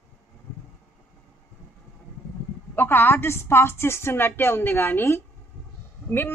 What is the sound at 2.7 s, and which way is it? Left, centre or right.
A woman's voice, left.